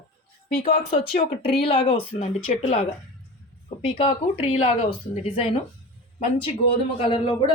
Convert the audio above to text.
Peacocks వచ్చి ఒక tree లాగా వస్తుందండి, చెట్టు లాగా, ఒక పీకాకు ట్రీ లాగా వస్తుంది డిజైను. మంచి గోధుమ కలర్లో కూడా.